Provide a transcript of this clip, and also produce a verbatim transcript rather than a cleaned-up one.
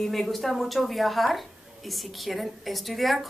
Y me gusta mucho viajar y si quieren estudiar.